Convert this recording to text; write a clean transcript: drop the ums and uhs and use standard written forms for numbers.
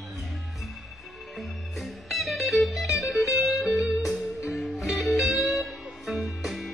(no speech)